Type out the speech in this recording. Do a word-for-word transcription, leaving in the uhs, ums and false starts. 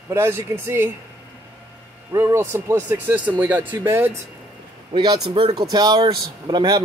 But as you can see, real, real simplistic system. We got two beds. We got some vertical towers, but I'm having